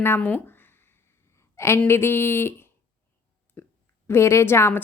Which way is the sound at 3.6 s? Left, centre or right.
Left.